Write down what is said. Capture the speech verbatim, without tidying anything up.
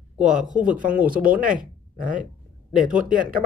của khu vực phòng ngủ số bốn này. Đấy, để thuận tiện các bạn.